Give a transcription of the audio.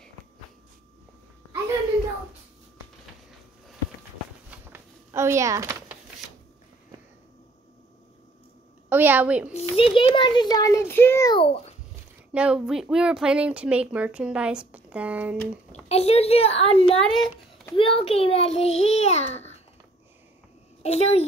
I don't know. Oh, yeah. Oh, yeah, we... The game is on it too. No, we were planning to make merchandise, but then... And there's another real game over here. And there's